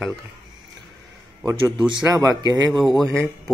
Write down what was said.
का। और जो दूसरा वाक्य है वो है।